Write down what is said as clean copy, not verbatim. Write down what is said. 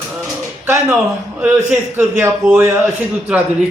कांय ना, अशेंच करया पळोवया अशीच उतरां दिली.